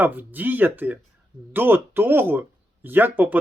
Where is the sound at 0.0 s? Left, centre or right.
Right.